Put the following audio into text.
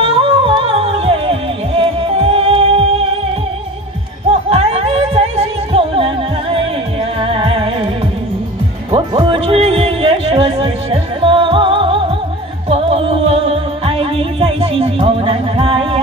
我爱你在心口难开，我不知应该说些什么。我爱你在心口难开。